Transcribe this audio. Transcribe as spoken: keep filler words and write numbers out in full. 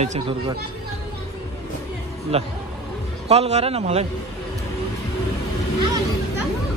खुर्कोट। ल कल गर न मलाई।